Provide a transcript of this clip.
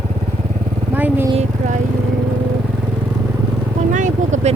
ไม่มีใครอยู่ ข้างในพู้นก็เป็น